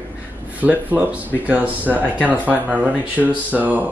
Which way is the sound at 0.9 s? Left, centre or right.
Centre.